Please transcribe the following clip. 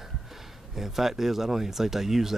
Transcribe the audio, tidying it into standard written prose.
And fact is, I don't even think they use that.